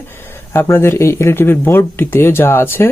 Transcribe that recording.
আপনাদের এই এলইডি টিভির বোর্ডটিতে যা আছে।